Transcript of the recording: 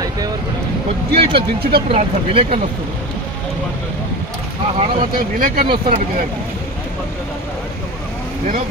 కొద్దిగా ఇట్లా దించేటప్పుడు రాదు సార్, విలేకరులు వస్తారు. ఆ హడవతే విలేకరులు వస్తారండి మీ దగ్గరికి. నేను.